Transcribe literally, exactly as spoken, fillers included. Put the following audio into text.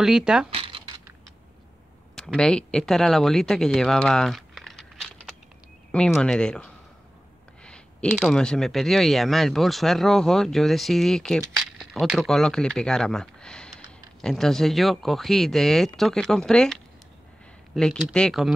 Bolita, ¿veis? Esta era la bolita que llevaba mi monedero. Y como se me perdió y además el bolso es rojo, yo decidí que otro color que le pegara más. Entonces yo cogí de esto que compré, le quité con mi